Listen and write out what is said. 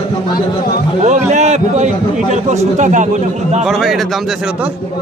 বড় ভাই, এটার দাম চাইছে কত?